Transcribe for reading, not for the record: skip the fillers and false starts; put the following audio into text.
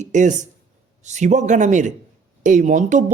S শিবজ্ঞানমের এই মন্তব্য।